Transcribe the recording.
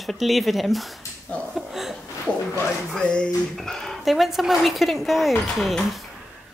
For leaving him. Oh, poor baby. They went somewhere we couldn't go, Key.